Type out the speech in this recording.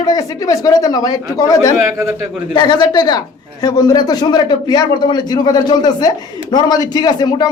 টাকা স্যাক্রিফাইস করে দেন না ভাই, একটু কমে দেন। 1000 টাকা করে দিলাম। 1000 টাকা। হ্যাঁ বন্ধুরা, এত সুন্দর একটা পেয়ার বর্তমানে জিরো ফেদার চলতেছে, নর্মালি ঠিক আছে মোটামুটি।